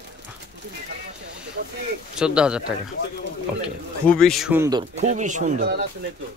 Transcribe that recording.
14,000 টাকা। ওকে, খুবই সুন্দর, খুবই সুন্দর।